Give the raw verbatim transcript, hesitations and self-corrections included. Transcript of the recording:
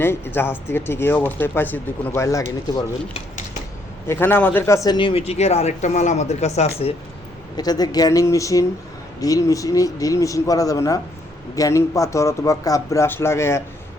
জাহাজ থেকে ঠিক এই অবস্থায় পাইছি, যদি কোনো বাইর লাগিয়ে নিতে পারবেন। এখানে আমাদের কাছে নিউমেটিকের আরেকটা মাল আমাদের কাছে আছে। এটাতে grinding machine, drill machine drill machine করা যাবে না, গ্যানিং পাথর অথবা কাপ ব্রাশ লাগায়।